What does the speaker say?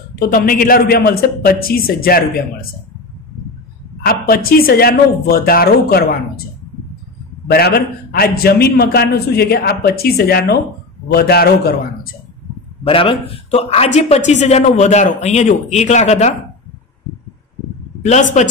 તો તમને કેટલા રૂપિયા મળશે? 25,000 રૂપિયા મળશે. આ 25,000નો વધારો કરવાનો છે, બરાબર? આ જમીન મકાનનું શું છે કે આ 25,000નો વધારો કરવાનો છે, બરાબર? તો આ જે 25,000નો વધારો, અહીંયા જો 1 લાખ હતા પ્લસ